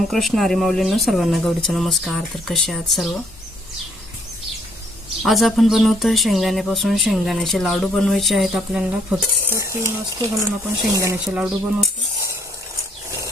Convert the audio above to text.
कृष्ण हरी माऊलींना सर्वांना गौरीचा नमस्कार. तर कसे आहात सर्व? आज आपण बनवतोय शेंगदाण्यापासून शेंगदाण्याचे लाडू बनवायचे आहेत आपल्याला. फक्त तीन वस्तू घालून आपण शेंगदाण्याचे लाडू बनवतो.